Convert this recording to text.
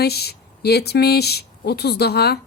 70, 30 daha.